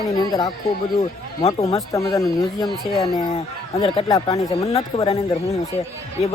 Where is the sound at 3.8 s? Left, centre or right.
Centre.